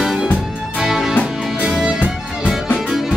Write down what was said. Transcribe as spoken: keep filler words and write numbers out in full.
(no speech)